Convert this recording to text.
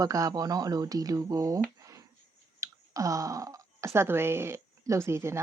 ကပေါ့နော်အဲ့လိုဒီလူကိုအဆက်အသွယ်လုပ်စေချင်တာ။